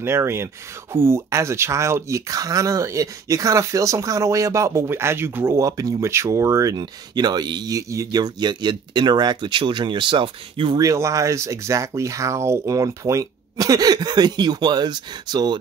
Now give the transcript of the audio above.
Who, as a child, you kind of feel some kind of way about, but as you grow up and you mature and, you know, you interact with children yourself, you realize exactly how on point he was. So